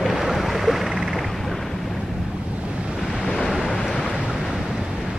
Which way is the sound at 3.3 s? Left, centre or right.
Centre.